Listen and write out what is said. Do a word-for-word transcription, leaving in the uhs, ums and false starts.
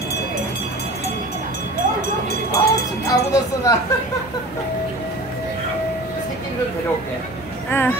아, 지금 다 묻었어 나. 새끼를 좀 데려올게. 응.